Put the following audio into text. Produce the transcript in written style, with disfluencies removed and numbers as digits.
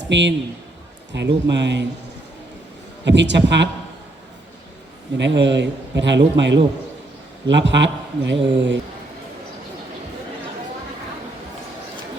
มิน ถ่ายรูปใหม่ อภิชพัฒน์ อยู่ไหนเอ่ยไปถ่ายรูปใหม่ลูกลพัฒน์อยู่ไหนเอ่ย